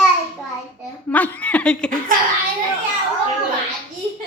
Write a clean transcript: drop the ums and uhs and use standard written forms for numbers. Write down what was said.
मला नाही ऐकायचं.